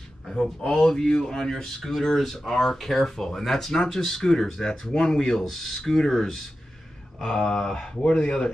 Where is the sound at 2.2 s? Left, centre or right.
Centre.